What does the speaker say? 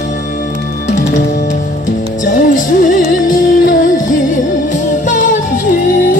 就算默然不語。